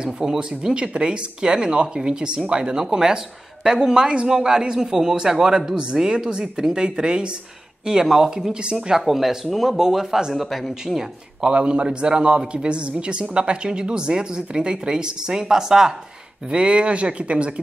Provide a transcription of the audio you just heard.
Formou-se 23, que é menor que 25, ainda não começo. Pego mais um algarismo, formou-se agora 233 e é maior que 25, já começo numa boa fazendo a perguntinha. Qual é o número de 0 a 9 que vezes 25 dá pertinho de 233 sem passar? Veja que temos aqui